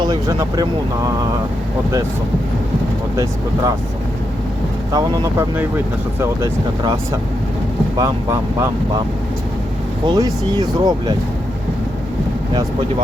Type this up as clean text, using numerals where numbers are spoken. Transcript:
Вже напряму на Одесу, Одеську трасу. Та воно, напевно, і видно, що це Одеська траса. Бам-бам-бам-бам. Колись її зроблять. Я сподіваюся.